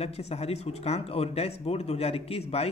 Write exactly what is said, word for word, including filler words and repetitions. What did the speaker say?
लक्ष्य शहरी सूचकांक और डैशबोर्ड दो हज़ार इक्कीस बाईस।